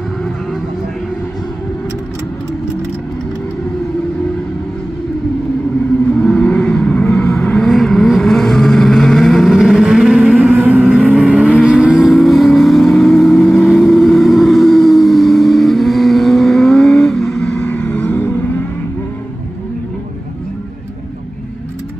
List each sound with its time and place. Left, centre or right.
6.0 s vehicle: centre
10.5 s vehicle: centre; by 18.5 s left